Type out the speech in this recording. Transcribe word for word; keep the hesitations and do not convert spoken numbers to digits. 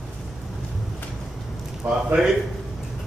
By faith,